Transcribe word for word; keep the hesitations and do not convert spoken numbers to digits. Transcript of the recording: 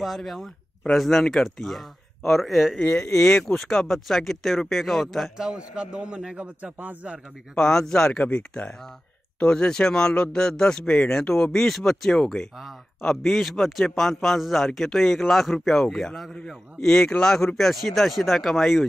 बार ब्याह प्रजनन करती है। हाँ। और ए, ए, एक उसका बच्चा कितने रुपए का होता है? बच्चा उसका दो महीने का बच्चा पाँच हजार का बिका। पाँच हजार का बिकता है। हाँ। तो जैसे मान लो द, दस भेड़ हैं तो वो बीस बच्चे हो गए। हाँ। अब बीस बच्चे पाँच पाँच हजार के तो एक लाख रुपया हो गया। एक लाख रुपया होगा। एक लाख रुपया सीधा सीधा कमाई हो।